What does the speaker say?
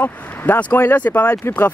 Dans ce coin-là, c'est pas mal plus profond.